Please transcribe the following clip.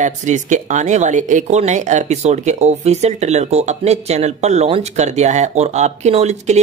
Web series के आने वाले एक और नए एपिसोड के ऑफिशियल ट्रेलर को अपने चैनल पर लॉन्च कर दिया है। और आपकी नॉलेज के लिए।